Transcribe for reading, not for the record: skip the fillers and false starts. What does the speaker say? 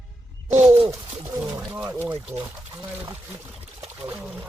Oh my God.